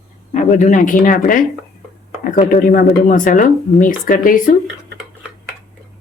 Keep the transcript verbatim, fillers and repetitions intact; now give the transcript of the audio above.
આ બધું નાખીને આપણે આ કટોરીમાં બધો મસાલો મિક્સ કરી દઈશું.